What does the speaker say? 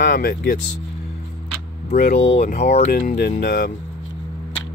It gets brittle and hardened, and